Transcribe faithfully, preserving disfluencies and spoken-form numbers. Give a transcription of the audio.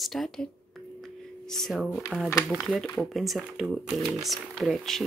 Started. So uh, the booklet opens up to a spreadsheet.